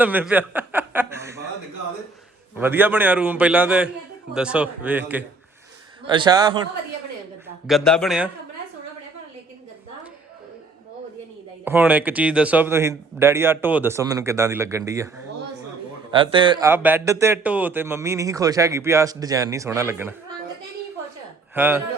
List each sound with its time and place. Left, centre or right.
0.0 s chuckle: centre
2.6 s speech: centre
7.7 s speech: centre
11.6 s speech: centre
16.1 s speech: centre
21.5 s speech: centre